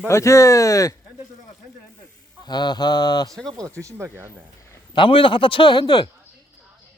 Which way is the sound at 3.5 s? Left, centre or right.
Right.